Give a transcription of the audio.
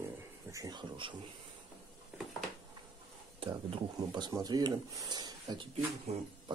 Очень хорошим. Так, друг мы посмотрели. А теперь мы